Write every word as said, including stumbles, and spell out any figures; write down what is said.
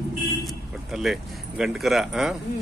ಒಟ್ಟಲ್ಲಿ ಗಂಡ್ಕರ.